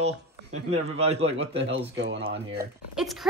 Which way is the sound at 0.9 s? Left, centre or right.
Centre.